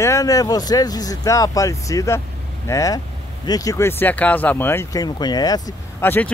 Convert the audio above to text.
Pena é vocês visitar a Aparecida, né? Vim aqui conhecer a casa da mãe, quem não conhece. A gente